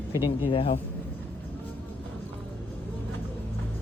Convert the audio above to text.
Fitting થઈ જાય હાવ.